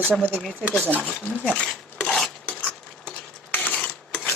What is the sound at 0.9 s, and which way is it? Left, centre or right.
Speech, centre.